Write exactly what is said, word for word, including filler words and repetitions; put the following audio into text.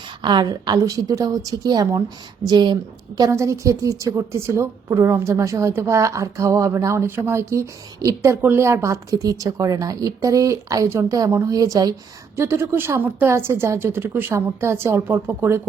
আর আলু সিদ্ধটা হচ্ছে কি এমন যে কেন জানি খেতে ইচ্ছে করতেছিল, পুরো রমজান মাসে হয়তো বা আর খাওয়া হবে না। অনেক সময় হয় কি ইফতার করলে আর ভাত খেতে ইচ্ছে করে না, ইফতারের আয়োজনটা এমন হয়ে যায় যতটুকু সামর্থ্য আছে, যার যতটুকু সামর্থ্য আছে অল্প অল্প করে।